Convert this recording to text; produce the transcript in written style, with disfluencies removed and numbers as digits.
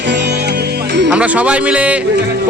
আমরা সবাই মিলে।